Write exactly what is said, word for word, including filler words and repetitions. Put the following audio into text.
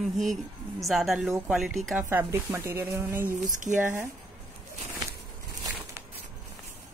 ही ज़्यादा low quality का fabric material इन्होंने यूज़ किया है।